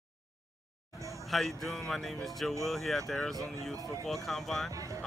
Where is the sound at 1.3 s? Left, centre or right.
Centre.